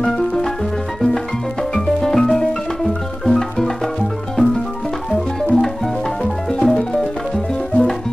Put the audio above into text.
(no speech)